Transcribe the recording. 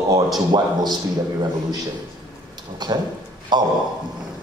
Or to what will speed up your evolution. Okay? Oh.